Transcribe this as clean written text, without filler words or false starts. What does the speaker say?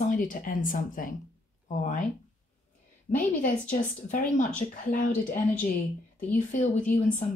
Decided to end something, all right? Maybe there's just very much a clouded energy that you feel with you and somebody.